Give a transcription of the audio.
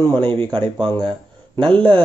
மனைவி கிடைப்பாங்க. நல்ல.